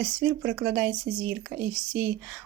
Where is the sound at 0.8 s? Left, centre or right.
Right.